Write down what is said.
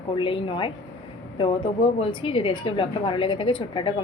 করলেই নয়। তো তবুও বলছি, যদি আজকে ব্লগটা ভালো লেগে থাকে ছোট্ট একটা।